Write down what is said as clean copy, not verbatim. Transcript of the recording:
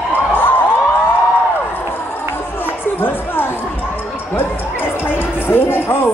She had too much fun. What? Oh.